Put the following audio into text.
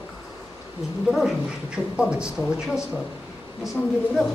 Взбудоражены, что что-то падать стало часто. На самом деле вряд ли.